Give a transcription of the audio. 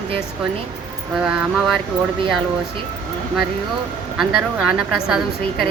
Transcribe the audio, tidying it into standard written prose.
చేసుకొని అమ్మవారికి ఓడిబియ్యాలు పోసి మరియు అందరూ అన్నప్రసాదం.